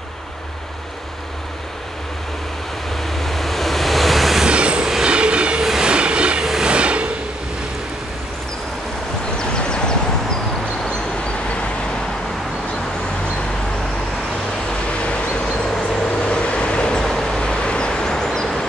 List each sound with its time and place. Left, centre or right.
3.0 s waves: centre
4.5 s train: right
5.6 s train: centre
5.9 s train: right
6.4 s train: centre
6.7 s a sound: right
9.4 s vehicle: centre
14.7 s vehicle: left